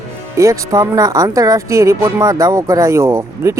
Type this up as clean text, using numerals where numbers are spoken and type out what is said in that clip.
ઓક્સફામના આંતરરાષ્ટ્રીય રિપોર્ટમાં દાવો કરાયો. બ્રિટિશ.